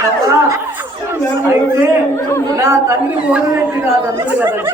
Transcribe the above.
అయితే నా తండ్రి మోహన్ కాదు అన్నాడు కదండి.